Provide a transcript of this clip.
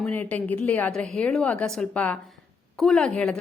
Dominating ಇರಲಿ, ಆದರೆ ಹೇಳುವಾಗ ಸ್ವಲ್ಪ ಕೂಲಾಗಿ ಹೇಳಿದ್ರೆ.